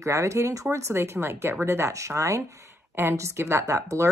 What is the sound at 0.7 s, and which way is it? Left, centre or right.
Speech, right.